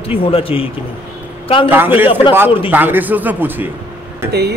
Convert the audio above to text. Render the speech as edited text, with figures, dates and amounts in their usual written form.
होना चाहिए कि नहीं? कांग्रेस में अपना छोड़ दीजिए, कांग्रेस से पूछिए।